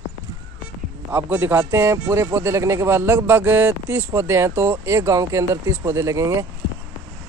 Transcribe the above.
आपको दिखाते हैं पूरे पौधे लगने के बाद लगभग 30 पौधे हैं, तो एक गांव के अंदर 30 पौधे लगेंगे।